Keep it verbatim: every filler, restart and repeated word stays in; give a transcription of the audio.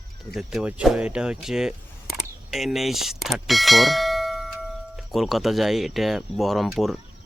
তো দেখতে পাচ্ছ, এটা হচ্ছে NH thirty four, Kolkata যায়, এটা বহরমপুর।